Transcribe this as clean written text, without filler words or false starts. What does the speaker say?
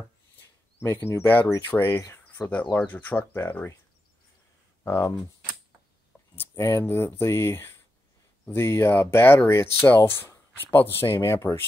Make a new battery tray for that larger truck battery. And the battery itself is about the same amperage.